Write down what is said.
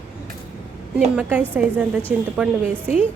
నిమ్మకాయ సైజ్ అంత చింతపండు వేసి.